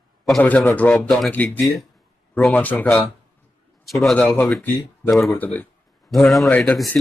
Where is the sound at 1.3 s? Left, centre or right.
Left.